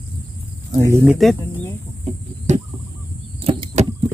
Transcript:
Unlimited.